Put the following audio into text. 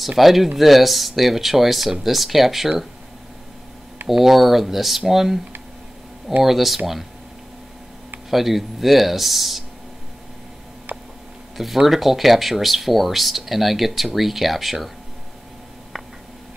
So if I do this, they have a choice of this capture, or this one, or this one. If I do this, the vertical capture is forced, and I get to recapture.